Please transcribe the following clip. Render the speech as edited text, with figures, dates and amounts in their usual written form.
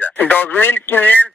2500.